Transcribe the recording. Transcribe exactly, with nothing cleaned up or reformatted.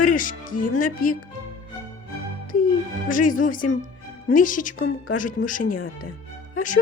Пиріжків напік. Ти вже й зовсім нищечком, кажуть мишенята. А що?